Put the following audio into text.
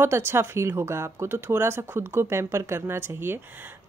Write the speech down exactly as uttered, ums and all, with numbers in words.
बहुत अच्छा फील होगा आपको। तो थोड़ा सा खुद को पैम्पर करना चाहिए।